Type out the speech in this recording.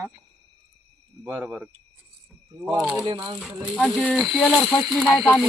बरं बरं. आमची टेलर फसली नाही तर आम्ही.